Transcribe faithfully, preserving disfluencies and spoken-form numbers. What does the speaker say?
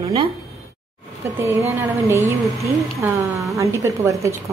இப்போ தேவையான அளவு நெய் ஊற்றி அண்டிப்பருப்பு வறுத்து வச்சுக்கோங்க.